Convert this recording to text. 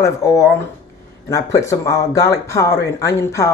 Olive oil, and I put some garlic powder and onion powder.